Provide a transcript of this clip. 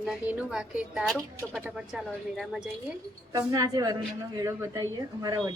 નહીનું વાકે તારું. તો ફટાફટ ચાલો હવે મેળામાં જઈએ. તમને આજે વરુણાનો મેળો બતાવીએ અમારા.